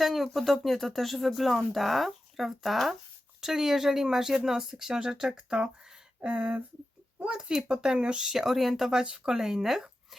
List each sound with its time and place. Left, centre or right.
0.0 s speech: centre
6.2 s a sound: right
7.3 s speech: right
8.3 s speech: centre